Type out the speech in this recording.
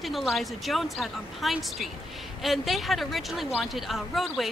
And Eliza Jones had on Pine Street. And they had originally wanted a roadway.